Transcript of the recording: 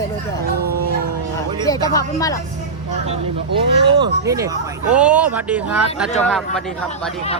โอ้ เดี๋ยวเจ้าภาพมันมาแล้ว นี่มา โอ้ นี่ นี่ โอ้ สวัสดีครับ ท่านเจ้าภาพ สวัสดีครับ สวัสดีครับ